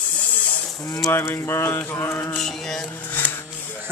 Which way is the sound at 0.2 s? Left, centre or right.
Left.